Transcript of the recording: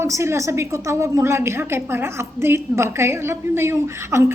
Sila, sabi ko, tawag mo lagi ha, kay para update ba, kay alam niyo na yung ang.